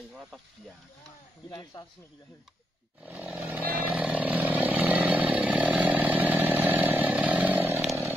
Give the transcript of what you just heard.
Atas.